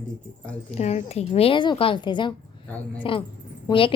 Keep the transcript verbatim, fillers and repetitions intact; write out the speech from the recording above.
કાલથી. કાલથી વયા જાઓ, કાલથી જાઓ. કાલ. જાઓ, હું એકલી.